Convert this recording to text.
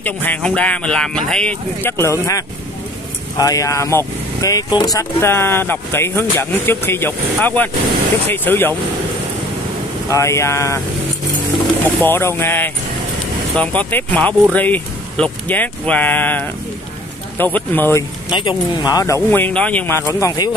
Trong hàng Honda mình làm mình thấy chất lượng ha. Rồi một cái cuốn sách đọc kỹ hướng dẫn trước khi dùng, quên, trước khi sử dụng. Rồi một bộ đồ nghề gồm có tiếp mỏ buri, lục giác và tô vít 10. Nói chung mở đủ nguyên đó nhưng mà vẫn còn thiếu.